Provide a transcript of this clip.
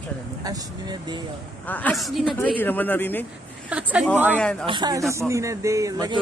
Ashley Dale. Ashley na Hindi naman narinig. Oh, ayan. Oh, sige na po. Ashley Dale.